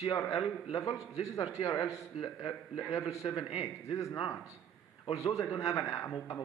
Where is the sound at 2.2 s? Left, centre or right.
Left.